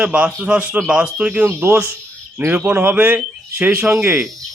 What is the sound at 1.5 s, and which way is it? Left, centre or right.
A man's voice, right.